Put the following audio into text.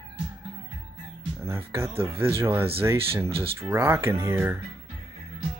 And I've got the visualization just rocking here.